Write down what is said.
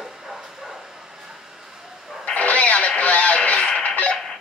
Damn, it's lousy.